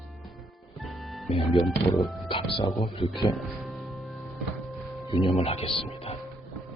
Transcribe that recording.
네, 면포로 감싸고 이렇게 유념을 하겠습니다.